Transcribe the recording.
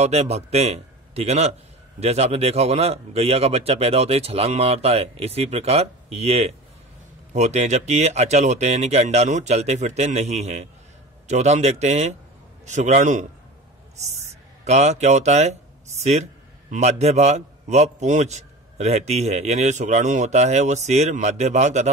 होते हैं? भगते हैं, ठीक है ना। जैसा आपने देखा होगा ना, गैया का बच्चा पैदा होते ही छलांग मारता है, इसी प्रकार ये होते हैं, जबकि ये अचल होते हैं, यानी कि अंडाणु चलते फिरते नहीं हैं। चौथा हम देखते हैं शुक्राणु का क्या होता है? सिर, मध्य भाग व पूंछ रहती है, यानी जो शुक्राणु होता है वो सिर, मध्य भाग तथा